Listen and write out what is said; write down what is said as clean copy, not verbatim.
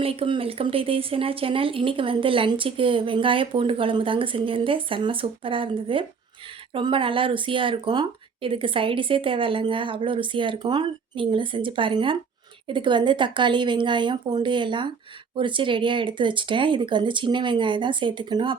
அலைக்கும், welcome to இது சேனா channel. இன்றைக்கி வந்து லஞ்சுக்கு வெங்காய பூண்டு குழம்பு தாங்க செஞ்சிருந்தேன். செம்ம சூப்பராக இருந்தது. ரொம்ப நல்லா ருசியாக இருக்கும். இதுக்கு சைடிஷே தேவையில்லைங்க, அவ்வளோ ருசியாக இருக்கும். நீங்களும் செஞ்சு பாருங்கள். இதுக்கு வந்து தக்காளி, வெங்காயம், பூண்டு எல்லாம் உரித்து ரெடியாக எடுத்து வச்சுட்டேன். இதுக்கு வந்து சின்ன வெங்காயம் தான் சேர்த்துக்கணும்.